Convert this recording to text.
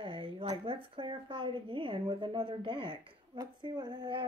Like, let's clarify it again with another deck. Let's see what